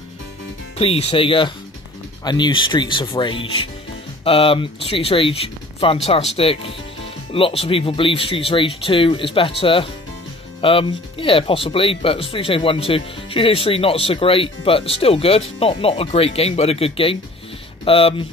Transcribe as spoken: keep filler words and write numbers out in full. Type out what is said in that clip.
Please, Sega, a new Streets of Rage. Um, Streets of Rage, fantastic. Lots of people believe Streets of Rage two is better. Um, yeah, possibly, but Streets of Rage one, two, Streets of Rage three not so great, but still good. Not, not a great game, but a good game. Um,